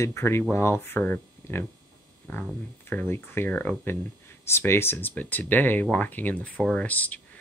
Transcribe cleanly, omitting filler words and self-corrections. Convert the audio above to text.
Did pretty well for, fairly clear open spaces, but today, walking in the forest,